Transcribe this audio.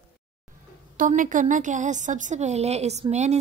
तो हमने करना क्या है, सबसे पहले इस मेन।